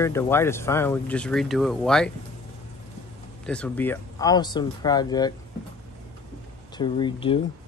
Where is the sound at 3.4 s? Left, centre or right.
Centre.